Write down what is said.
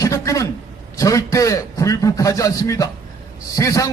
기독교는 절대 굴복하지 않습니다. 세상.